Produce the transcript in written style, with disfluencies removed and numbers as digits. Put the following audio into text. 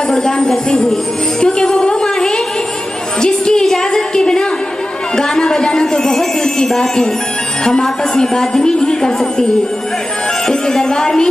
गुणगान करते हुए, क्योंकि वो माँ है जिसकी इजाजत के बिना गाना बजाना तो बहुत दूर की बात है, हम आपस में बात भी नहीं कर सकते हैं। इसके दरबार में।